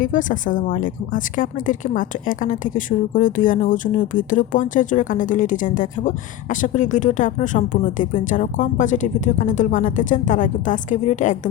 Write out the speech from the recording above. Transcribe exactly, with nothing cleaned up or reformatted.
Viewers, আসসালামু আলাইকুম। আজকে আপনাদেরকে মাত্র এক আনা থেকে শুরু করে দুই আনা ওজনের ভিতরে পঞ্চাশ জোড়া কানের দুলের ডিজাইন দেখাবো। আশা করি ভিডিওটা আপনারা সম্পূর্ণ দেখবেন। যারা কম বাজেটের ভিতরে কানের দুল বানাতে চান, তারা কিন্তু আজকের ভিডিওটা একদম।